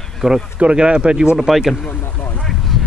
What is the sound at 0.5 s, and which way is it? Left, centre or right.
Speech, right.